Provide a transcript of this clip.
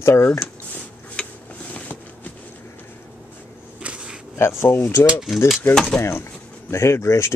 Third. That folds up and this goes down. The headrest